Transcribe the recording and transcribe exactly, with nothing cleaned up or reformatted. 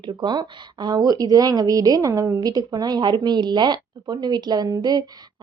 இருக்கோம். ஊ இதுதான் எங்கள் வீடு. நாங்கள் வீட்டுக்கு போனால் யாருமே இல்லை. பொண்ணு வீட்டில் வந்து.